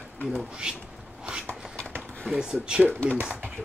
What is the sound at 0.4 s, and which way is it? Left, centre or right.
Speech, centre.